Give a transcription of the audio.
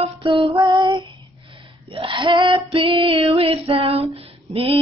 The way you're happy without me.